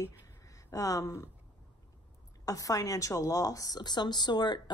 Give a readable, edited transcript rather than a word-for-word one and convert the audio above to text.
A financial loss of some sort.